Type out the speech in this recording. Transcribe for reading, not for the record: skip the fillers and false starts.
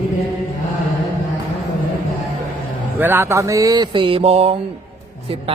เวลาตอนนี้4โมง18